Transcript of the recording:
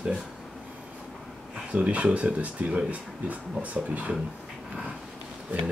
There. So this shows that the steroid is not sufficient. And